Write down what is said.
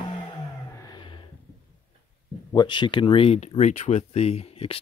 What she can reach with the